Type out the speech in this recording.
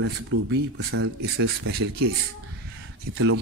10B pasal it's a special case. Kita lompat.